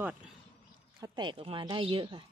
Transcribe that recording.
อด เขาแตกออกมาได้เยอะค่ะ